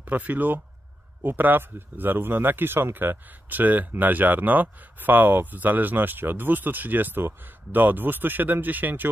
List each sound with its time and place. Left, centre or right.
0.0 s speech: right